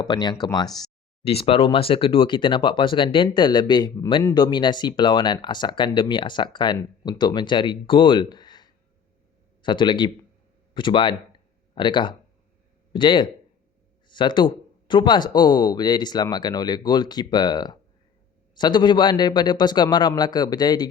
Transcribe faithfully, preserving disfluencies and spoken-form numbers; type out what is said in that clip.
Yang kemas. Di separuh masa kedua, kita nampak pasukan Dental lebih mendominasi perlawanan, asakan demi asakan untuk mencari gol. Satu lagi percubaan. Adakah berjaya? Satu through pass. Oh, berjaya diselamatkan oleh goalkeeper. Satu percubaan daripada pasukan Mara Melaka berjaya di.